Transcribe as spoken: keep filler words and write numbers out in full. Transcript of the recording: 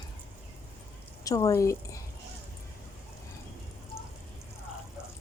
Choy.